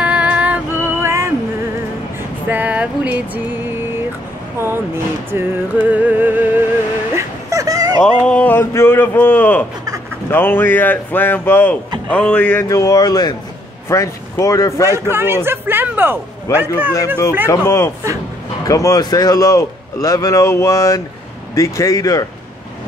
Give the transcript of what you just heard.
La bohème, ça voulait dire on est heureux. Oh, it's beautiful. It's only at Flambeau, only in New Orleans. French Quarter Festival. Welcome in the Flambeau. Welcome, Flambeau. Come on. Come on, say hello. 1101 Decatur.